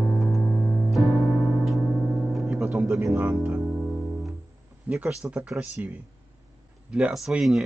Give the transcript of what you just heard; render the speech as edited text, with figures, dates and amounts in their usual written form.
И потом доминанта. Мне кажется, так красивее. Для освоения